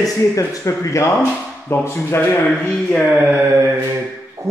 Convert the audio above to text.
Celle-ci est un petit peu plus grande. Donc, si vous avez un lit.